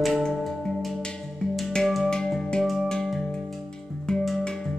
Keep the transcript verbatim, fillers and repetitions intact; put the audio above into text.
(no speech)